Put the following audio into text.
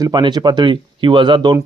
पाण्याची पातळी ही -2.